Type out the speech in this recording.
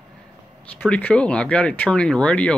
It's pretty cool. I've got it turning the radio